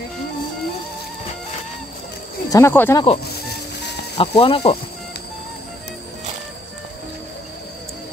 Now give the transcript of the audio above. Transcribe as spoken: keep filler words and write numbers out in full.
Sana kok, sana kok. Aku anak kok.